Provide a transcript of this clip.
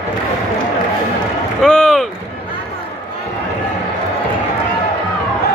¡Gol!